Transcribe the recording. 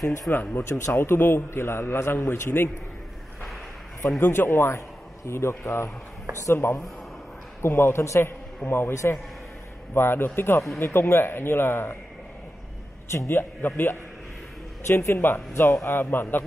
Phiên bản 1.6 turbo thì là la răng 19 inch. Phần gương chậu ngoài thì được sơn bóng cùng màu thân xe, cùng màu với xe, và được tích hợp những cái công nghệ như là chỉnh điện, gập điện. Trên phiên bản bản đặc.